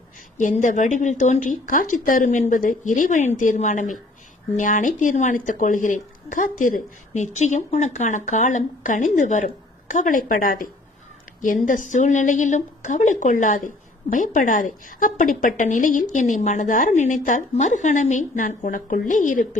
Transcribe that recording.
எந்த வடிவில் தோன்றி காட்சி தரும் என்பது இறைவனின் தீர்மானமே. நானே தீர்மானித்துக் கொள்கிறேன். காத்திரு, நிச்சயம் உனக்கான காலம் கனிந்து வரும். கவலைப்படாதே. எந்த சூழ்நிலையிலும் கவலை கொள்ளாதே, பயப்படாதே. அப்படிப்பட்ட நிலையில் என்னை மனதார நினைத்தால் மறுகணமே நான் உனக்குள்ளே இருப்பேன்.